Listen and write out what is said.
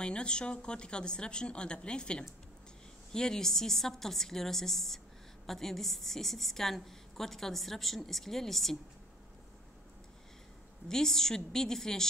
May not show cortical disruption on the plain film. Here you see subtle sclerosis, but in this CT scan, cortical disruption is clearly seen. This should be differentiated.